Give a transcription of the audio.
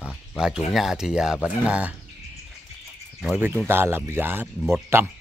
Và chủ nhà thì vẫn nói với chúng ta là giá 100.